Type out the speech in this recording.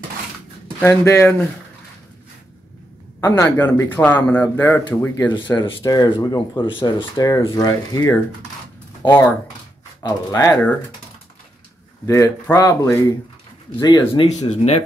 And then I'm not going to be climbing up there till we get a set of stairs. We're going to put a set of stairs right here, or a ladder that probably Zia's niece's nephew.